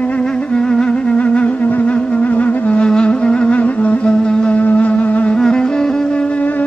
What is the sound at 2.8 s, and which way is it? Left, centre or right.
Music, left.